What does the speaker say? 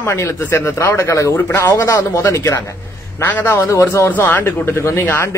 மாநிலத்தை சேர்ந்த திராவிட கழக உறுப்பினர் அவங்க தான் வந்து முத நிக்கிறாங்க. நாங்க தான் வந்து வருஷம் வருஷம் ஆண்டு கூட்டத்துக்கு வந்து இங்க ஆண்டு.